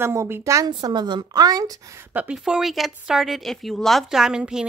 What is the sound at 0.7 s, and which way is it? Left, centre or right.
Speech, right.